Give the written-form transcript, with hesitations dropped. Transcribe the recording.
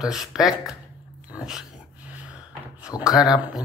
The speck. Let's see. So cut up.